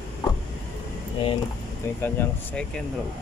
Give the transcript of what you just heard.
And ito yung kanyang second row.